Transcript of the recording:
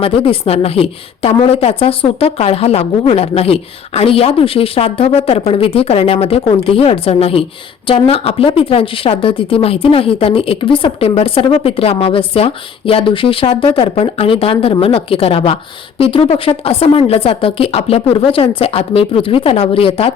मध्ये दिसणार नाही, त्यामुळे त्याचा सूतक काळ हा लागू होणार नाही आणि या दिवशी श्राद्ध व तर्पणविधी करण्यामध्ये कोणतीही अडचण नाही. ज्यांना आपल्या पितरांची श्राद्ध तिथी माहिती नाही, त्यांनी 21 सप्टेंबर सर्व पितृ अमावस्या या दिवशी श्राद्ध, तर्पण आणि दानधर्म नक्की करावा. पितृपक्षात असं मानलं जातं की आपल्या पूर्वजांचे आत्मे पृथ्वी तलावर येतात.